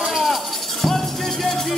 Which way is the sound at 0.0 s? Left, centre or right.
Centre.